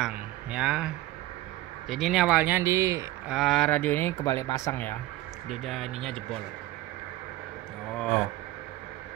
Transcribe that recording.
Ya. Jadi ini awalnya di radio ini kebalik pasang ya. Dia ininya jebol. Oh.